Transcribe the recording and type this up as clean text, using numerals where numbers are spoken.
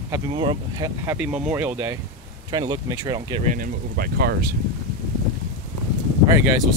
Happy Memorial Day. I'm trying to look to make sure I don't get ran over by cars. All right, guys, we'll